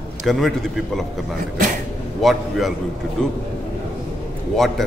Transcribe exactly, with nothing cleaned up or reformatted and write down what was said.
Convey to the people of Karnataka what we are going to do, what.